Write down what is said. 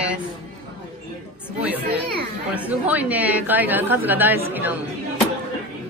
す。すごいよね。これすごいね。海外カズが大好きなの。